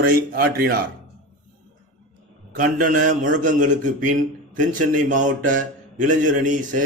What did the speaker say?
ஆற்றினார். கண்டன முழக்கங்களுக்கு பின் தென்சென்னை மாவட்ட இளைஞரணி.